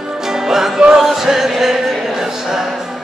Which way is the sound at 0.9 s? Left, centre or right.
Centre.